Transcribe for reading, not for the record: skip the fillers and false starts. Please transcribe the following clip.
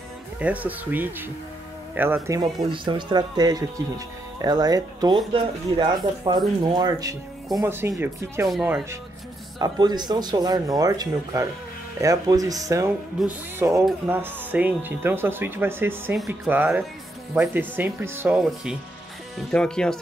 Essa suíte, ela tem uma posição estratégica aqui, gente. Ela é toda virada para o norte. Como assim, Diego? O que que é o norte? A posição solar norte, meu caro, é a posição do sol nascente. Então essa suíte vai ser sempre clara, vai ter sempre sol aqui. Então aqui nós